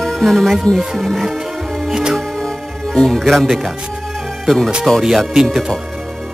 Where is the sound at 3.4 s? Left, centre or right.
Centre.